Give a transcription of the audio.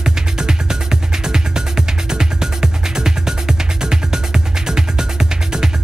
(no speech)